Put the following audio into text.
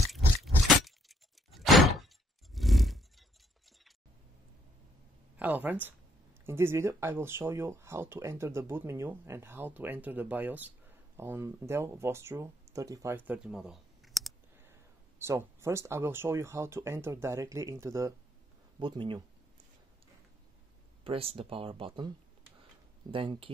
Hello friends, in this video I will show you how to enter the boot menu and how to enter the BIOS on Dell Vostro 3530 model. So first I will show you how to enter directly into the boot menu. Press the power button, then key.